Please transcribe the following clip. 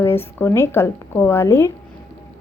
వేసుకొని కలుపుకోవాలి.